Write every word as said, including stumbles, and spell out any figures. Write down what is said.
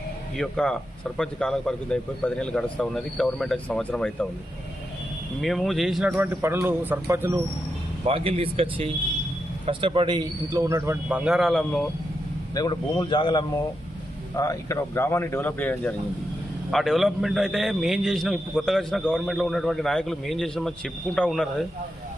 ఈ యొక్క సర్పంచ్ కాల పరిమితి అయిపోయి పది నెలలు గడుస్తూ ఉన్నది. గవర్నమెంట్ వచ్చి సంవత్సరం అవుతూ ఉంది. మేము చేసినటువంటి పనులు, సర్పంచులు బాకీలు తీసుకొచ్చి కష్టపడి ఇంట్లో ఉన్నటువంటి బంగారాలమ్మో లేకుంటే భూములు జాగలమ్మో ఆ, ఇక్కడ ఒక గ్రామాన్ని డెవలప్ చేయడం జరిగింది. ఆ డెవలప్మెంట్ అయితే మేం చేసినాం. ఇప్పుడు కొత్తగా వచ్చిన గవర్నమెంట్లో ఉన్నటువంటి నాయకులు మేం చేసినామని చెప్పుకుంటా ఉన్నారు.